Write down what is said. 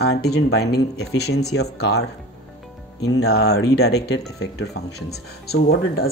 Antigen binding efficiency of CAR in redirected effector functions. So what it does